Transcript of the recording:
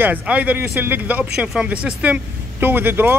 Either you select the option from the system to withdraw.